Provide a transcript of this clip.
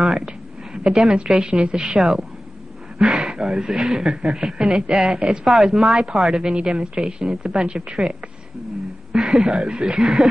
Art. A demonstration is a show. I see. And as far as my part of any demonstration, it's a bunch of tricks. I see.